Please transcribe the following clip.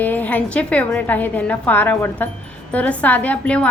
ह्यांचे फेवरेट आहेत, ह्यांना फार आवडतात. तर साधे आपले.